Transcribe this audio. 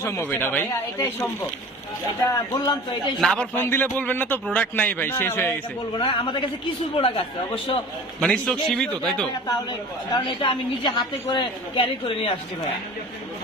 সম্ভব এটা ভাই? এটাই সম্ভব, এটা বললাম তো, এটাই। না আবার ফোন দিলে বলবেন না তো প্রোডাক্ট নাই ভাই, শেষ হয়ে গেছে। বলবো না, আমাদের কাছে কিছু প্রোডাক্ট আছে অবশ্য, মানে স্টক সীমিত, তাই তো? তাহলে কারণ এটা আমি নিজে হাতে করে ক্যারি করে নিয়ে আসছি ভাইয়া।